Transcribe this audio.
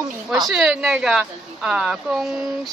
我是那个公。